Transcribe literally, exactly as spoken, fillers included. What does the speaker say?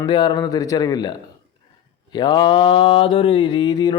ആരാണെന്ന് തിരിച്ചറിവില്ല. യാതൊരു രീതിയിലുള്ള.